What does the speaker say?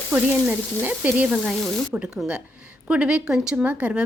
பொடியாக நறுக்கின பெரிய வெங்காயம் ஒன்று போட்டுக்கோங்க. கூடவே கொஞ்சமாக.